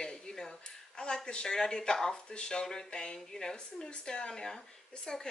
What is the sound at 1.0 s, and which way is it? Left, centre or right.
Speech, left.